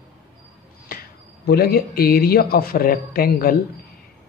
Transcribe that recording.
बोला गया area of rectangle.